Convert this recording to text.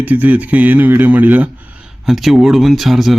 ಅದಕ್ಕೆ ಏನು ವೀಡಿಯೋ ಮಾಡಿಲ್ಲ. ಅದಕ್ಕೆ ಓಡ್ ಬಂದು ಚಾರ್ಜರ್.